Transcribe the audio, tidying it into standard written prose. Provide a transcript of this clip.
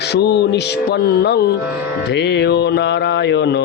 সুনিষ্পন্নং ধ্যেয় Narayan.